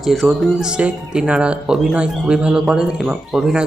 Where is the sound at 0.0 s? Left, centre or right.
Centre.